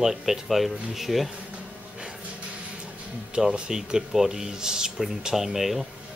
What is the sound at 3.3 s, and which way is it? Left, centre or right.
Speech, centre.